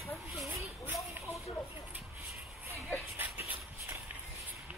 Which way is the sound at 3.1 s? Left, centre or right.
Right.